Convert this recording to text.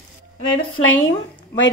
അതായത് ഫ്ലെയിം.